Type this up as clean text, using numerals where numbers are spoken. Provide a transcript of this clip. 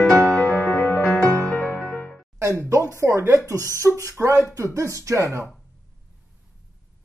And don't forget to subscribe to this channel.